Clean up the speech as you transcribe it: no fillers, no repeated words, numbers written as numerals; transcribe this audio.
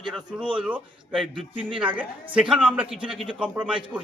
যেটা শুরু হলো এই 2-3 দিন আগে, সেখানেও আমরা কিছু না কিছু কম্প্রোমাইজ করছি।